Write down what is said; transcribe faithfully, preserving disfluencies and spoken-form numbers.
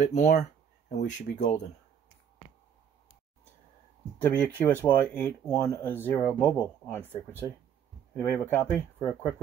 Bit more, and we should be golden. W Q S Y eight one zero mobile on frequency. Anybody have a copy for a quick